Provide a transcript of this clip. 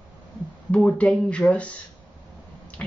More dangerous.